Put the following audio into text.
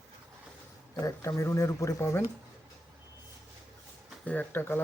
একটা মেরুনের উপরে পাবেন, এই একটা কালার।